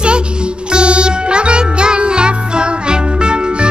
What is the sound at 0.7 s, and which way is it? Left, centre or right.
Music, right.